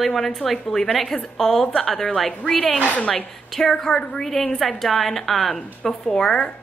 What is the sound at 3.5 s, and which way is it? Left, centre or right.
A woman's voice, centre.